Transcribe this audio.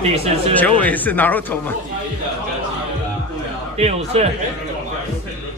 第四次。九尾是 Naruto 吗？第五次。